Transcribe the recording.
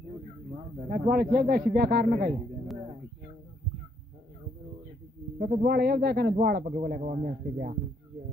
دا دواړه چې یو ځای شي بیا کار نه کوي. ته دواړه یو ځای که نه، دواړه پکې ولګوه منځ کې بیا.